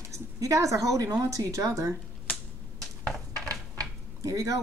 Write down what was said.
You guys are holding on to each other. Here you go.